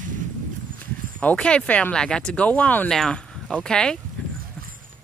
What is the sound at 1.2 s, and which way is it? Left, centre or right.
Speech, centre.